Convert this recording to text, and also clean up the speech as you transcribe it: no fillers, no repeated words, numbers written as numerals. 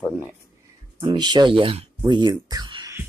Let me show you Ryuk.